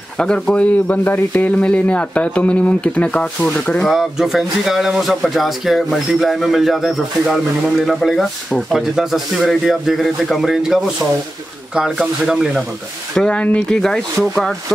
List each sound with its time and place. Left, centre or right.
0.2 s speech: centre
3.8 s speech: centre
13.1 s speech: centre